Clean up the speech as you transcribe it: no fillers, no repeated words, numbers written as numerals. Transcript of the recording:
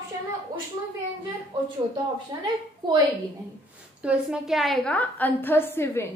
Option है उष्म व्यंजन और चौथा ऑप्शन है कोई भी नहीं। तो इसमें क्या आएगा? अंतस्थ व्यंजन।